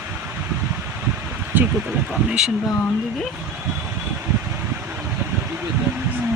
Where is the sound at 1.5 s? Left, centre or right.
Right.